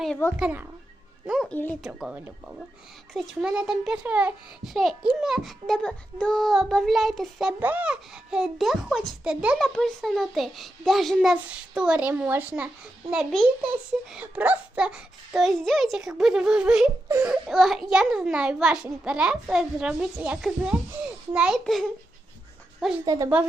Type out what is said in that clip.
Моего канала. Ну, или другого любого. Кстати, у мене там перше ім'я, добавляйте себе, де хочете, де написано ти. Даже на шторі можна. Не бійтесь, просто то сделайте, как будто бы вы, я не знаю, ваш інтерес, зробіть, як ви знаєте. Можете добавити.